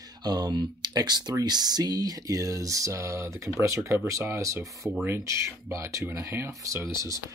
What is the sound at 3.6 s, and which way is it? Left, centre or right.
Speech, right.